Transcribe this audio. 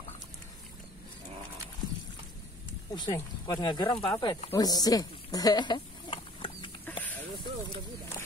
Pusing, kuat nggak geram Pak Apet. Buset.